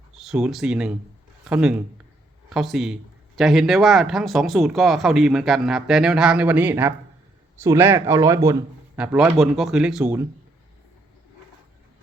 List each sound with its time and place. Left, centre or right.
0.2 s speech: centre